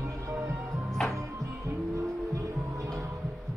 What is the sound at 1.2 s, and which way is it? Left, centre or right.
Music, right.